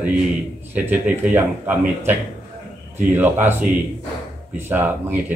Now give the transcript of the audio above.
Dari CCTV yang kami cek di lokasi bisa mengidentifikasi.